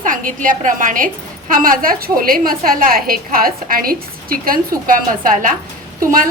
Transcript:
सांगितल्याप्रमाणेच हा माझा छोले मसाला आहे खास आणि चिकन सुका मसाला. तुम्हाला.